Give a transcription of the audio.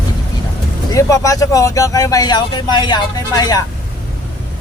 Sige po, pasok ko. Huwag kayo mahiya, huwag kayo mahiya, huwag kayo mahiya.